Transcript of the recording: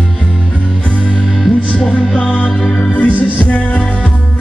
Pójdź z Bohem tak, ty se.